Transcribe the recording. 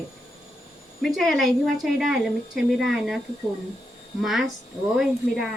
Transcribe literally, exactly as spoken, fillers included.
ไม่ใช่อะไรที่ว่าใช้ได้แล้วไม่ใช้ไม่ได้นะทุกคน must โอ้ยไม่ได้